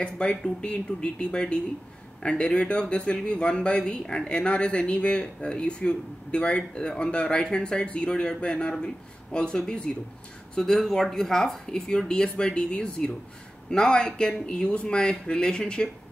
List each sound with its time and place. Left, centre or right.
0.0 s speech: centre